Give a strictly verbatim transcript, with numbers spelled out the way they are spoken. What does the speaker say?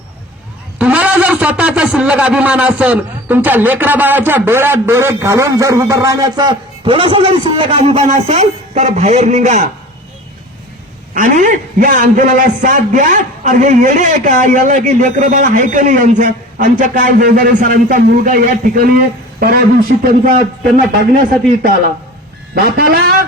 तुम्हाला जर स्वतःचा शिल्लक अभिमान असेल, तुमच्या लेकरा बाळाच्या डोळ्यात डोळे घालून जर उभं राहण्याचा थोडासा जरी शिल्लक अभिमान असेल तर बाहेर निघा आणि या आंदोलनाला साथ द्या. अरे हे येडे आहे का? याला की लेकर बाळ आहे का नाही यांचं? आमच्या काल जोजारे सरांचा मुलगा या ठिकाणी परवा दिवशी त्यांचा त्यांना बघण्यासाठी इथं आला. बापाला.